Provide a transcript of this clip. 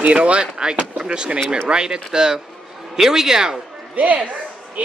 You know what? I'm just going to aim it right at the... Here we go. This